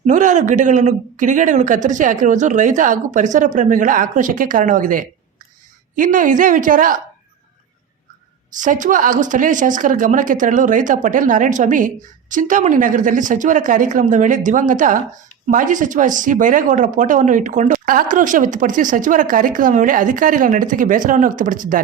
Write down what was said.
ನೂರಾರು ಗಿಡಗಳನ್ನು ಕಿಡಿಗೇಡಿಗಳು ಕತ್ತರಿಸಿ ಹಾಕಿರುವುದು ರೈತ ಹಾಗೂ ಪರಿಸರ ಪ್ರೇಮಿಗಳ ಆಕ್ರೋಶಕ್ಕೆ ಕಾರಣವಾಗಿದೆ. ಇನ್ನು ಇದೇ ವಿಚಾರ ಸಚಿವ ಹಾಗೂ ಸ್ಥಳೀಯ ಶಾಸಕರ ಗಮನಕ್ಕೆ ತರಲು ರೈತ ಪಟೇಲ್ ನಾರಾಯಣಸ್ವಾಮಿ ಚಿಂತಾಮಣಿ ನಗರದಲ್ಲಿ ಸಚಿವರ ಕಾರ್ಯಕ್ರಮದ ವೇಳೆ ದಿವಂಗತ ಮಾಜಿ ಸಚಿವ ಸಿ ಬೈರೇಗೌಡರ ಫೋಟೋವನ್ನು ಇಟ್ಟುಕೊಂಡು ಆಕ್ರೋಶ ವ್ಯಕ್ತಪಡಿಸಿ ಸಚಿವರ ಕಾರ್ಯಕ್ರಮದ ವೇಳೆ ಅಧಿಕಾರಿಗಳ ನಡತೆಗೆ ಬೇಸರವನ್ನು ವ್ಯಕ್ತಪಡಿಸಿದ್ದಾರೆ.